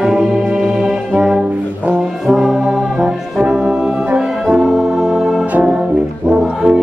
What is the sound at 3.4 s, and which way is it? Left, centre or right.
Music, centre.